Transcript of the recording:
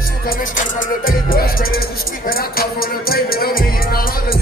Coming straight from the basement, straight as the street, man, I come from the pavement. I'm in.